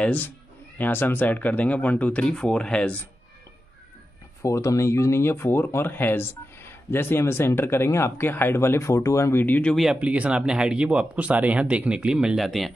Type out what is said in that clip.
Has, यहाँ से हम सेट कर देंगे 1234 हैज़, 4 तो हमने यूज़ नहीं किया, 4 और हैज़। जैसे हम इसे एंटर करेंगे आपके हाइड वाले photo and video जो भी एप्लीकेशन आपने हाइड की वो आपको सारे यहाँ देखने के लिए मिल जाते हैं।